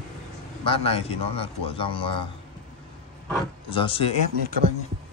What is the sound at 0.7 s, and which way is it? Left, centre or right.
A man's voice, centre.